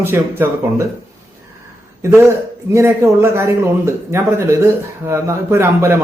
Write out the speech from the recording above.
സംശയം ചിലർക്കുണ്ട്. ഇത് ഇങ്ങനെയൊക്കെ ഉള്ള കാര്യങ്ങളുണ്ട്. ഞാൻ പറഞ്ഞല്ലോ, ഇത് ഇപ്പോൾ ഒരു അമ്പലം.